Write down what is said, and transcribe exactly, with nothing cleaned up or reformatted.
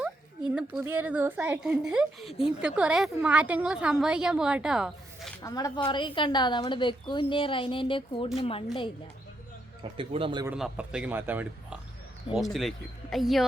ഇന്ന് പുതിയൊരു ദിവസമായിട്ടുണ്ട്. ഇന്ന് കുറേ മാറ്റങ്ങൾ സംഭവിക്കാൻ പോവാട്ടോ. നമ്മുടെ പുറകിൽ കണ്ടോ, നമ്മുടെ ബെക്കുവിന്റെ റൈനേന്റെ കൂടിന് മണ്ടയില്ല. പട്ടിക്കൂട് നമ്മൾ ഇവിടുന്ന് അപ്പുറത്തേക്ക് മാറ്റാൻ വേണ്ടി പോവാ, പോസ്റ്റിലേക്ക്. അയ്യോ.